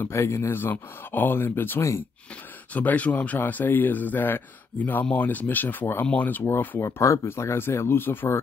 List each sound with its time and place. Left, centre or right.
0.1 s speech: left
1.8 s speech: left
2.7 s speech: left
6.8 s speech: left
7.2 s speech: left